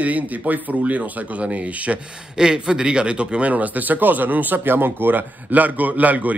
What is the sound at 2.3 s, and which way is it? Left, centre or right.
Speech, centre.